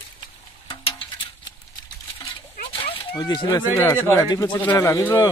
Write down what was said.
ওই যে silver silver silver বিপ্লব, silver বিপ্লব।